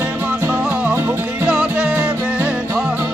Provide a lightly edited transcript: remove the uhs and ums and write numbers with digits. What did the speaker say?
माता भूखिया देवे।